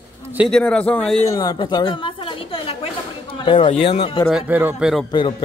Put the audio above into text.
Sí, tiene razón ahí en la pesta, más saladito de la cuenta porque como pero allí anda, pero.